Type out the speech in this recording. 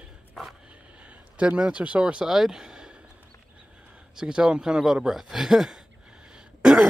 10 minutes or so aside. So you can tell I'm kind of out of breath.